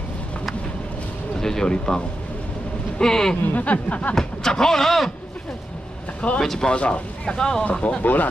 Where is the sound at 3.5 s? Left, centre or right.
Left.